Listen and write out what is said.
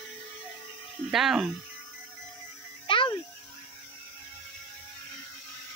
Down. Down.